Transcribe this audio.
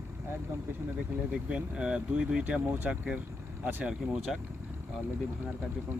একদম পেছনে দেখলে দেখবেন দুইটা মৌচাকের আছে আর কি, মৌচাক অলরেডি ভাঙার কার্যক্রম।